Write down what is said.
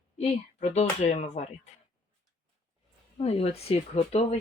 І продовжуємо варити. Ну і от сік готовий.